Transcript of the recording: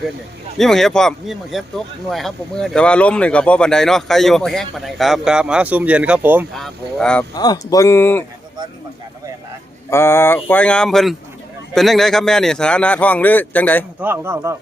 มีหมังเห็บพร้อม มีมังเห็บตกหน่วยครับผมมือ แต่ว่าลมนี่ก็บ่ปานใดเนาะใครอยู่ บ่แห้งปานใด ครับครับเอาซุ่มเย็นครับผม ครับผม ครับเอาเบิ่งควายงามเพิ่นเป็นจังไดครับแม่นี่สถานะท้องหรือจังได ท้องท้องท้อง